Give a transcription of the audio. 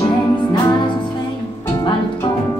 Znalazł swej malutką.